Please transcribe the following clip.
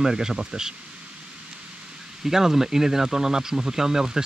Μερικές από αυτές. Και για να δούμε, είναι δυνατόν να ανάψουμε φωτιά με μία από αυτές.